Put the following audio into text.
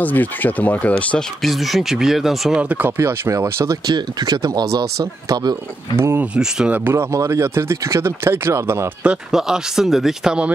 Bir tüketim arkadaşlar. Biz düşün ki bir yerden sonra artık kapıyı açmaya başladık ki tüketim azalsın. Tabi bunun üstüne brahmaları getirdik. Tüketim tekrardan arttı. Ve açsın dedik. Tamam.